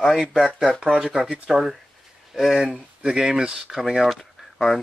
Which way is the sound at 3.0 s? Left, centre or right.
Centre.